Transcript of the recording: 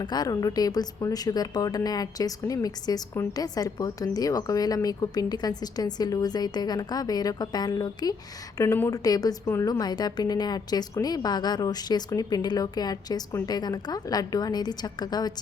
2 table స్పూన్లు sugar పౌడర్ని add చేసుకుని మిక్స్ చేసుకుంటే సరిపోతుంది. ఒకవేళ మీకు పిండి కన్సిస్టెన్సీ లూజ్ అయితే కనుక వేరొక ప్యాన్లోకి 2-3 టేబుల్ స్పూన్లు మైదా పిండిని యాడ్ చేసుకుని బాగా రోస్ట్ చేసుకుని పిండిలోకి యాడ్ చేసుకుంటే కనుక లడ్డు అనేది చక్కగా.